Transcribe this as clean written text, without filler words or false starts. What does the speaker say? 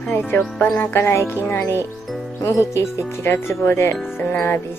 はい、しょっぱなからいきなり2匹してチラツボで砂浴び。